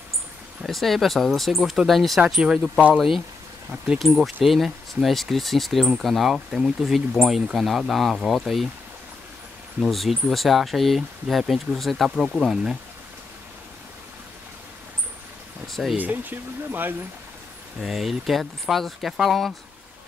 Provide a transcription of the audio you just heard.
É isso aí, pessoal. Se você gostou da iniciativa aí do Paulo aí, clique em gostei, né? Se não é inscrito, se inscreva no canal. Tem muito vídeo bom aí no canal. Dá uma volta aí nos vídeos que você acha aí, de repente, que você tá procurando, né? É isso aí. Incentiva os demais, né? É, ele quer falar umas.